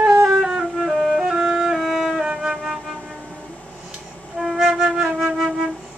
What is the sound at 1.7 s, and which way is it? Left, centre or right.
Music, centre.